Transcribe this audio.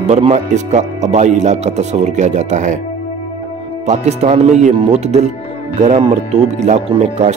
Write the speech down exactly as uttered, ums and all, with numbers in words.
Burma इसका आबाई इलाका तसव्वुर किया जाता है। पाकिस्तान में ये मोतदिल गर्म मरतूब इलाकों में काश्त।